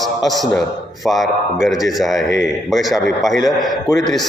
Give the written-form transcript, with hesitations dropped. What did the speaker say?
असणं फार गरजेचं आहे. मग आम्ही पाहिलं कोणीतरी.